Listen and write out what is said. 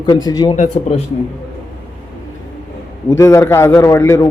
लोकांच्या जीवनाचा प्रश्न आहे. उद्या जर का आजार वाढले, रोग.